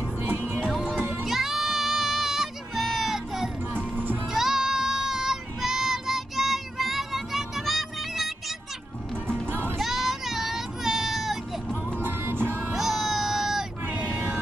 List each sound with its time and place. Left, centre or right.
0.2 s music: right
1.2 s music: centre
3.7 s music: right
4.3 s child singing: centre
9.3 s music: right
9.8 s child singing: centre
12.0 s music: right
12.7 s music: centre
13.8 s vehicle: right